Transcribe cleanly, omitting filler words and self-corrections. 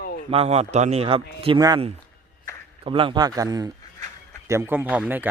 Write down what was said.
มาฮอดตอนนี้ครับ ทีมงาน กำลังพากัน เตรียมความพร้อมในก